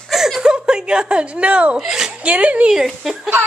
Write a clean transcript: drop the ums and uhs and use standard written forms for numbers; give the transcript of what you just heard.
Oh my gosh, no! Get in here!